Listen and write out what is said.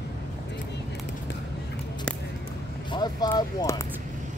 5-5-1.